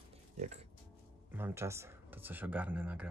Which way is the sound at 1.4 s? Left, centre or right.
Centre.